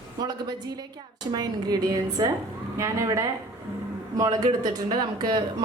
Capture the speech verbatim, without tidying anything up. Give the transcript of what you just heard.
മുളക് ബജിയിലേക്ക് ആവശ്യമായ ഇൻഗ്രീഡിയൻസ്, ഞാനിവിടെ മുളക് എടുത്തിട്ടുണ്ട്. നമുക്ക്.